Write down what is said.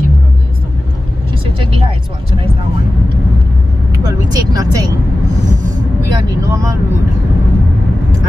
She said take the highest one, so that's that one. Well, we take nothing. We on the normal road.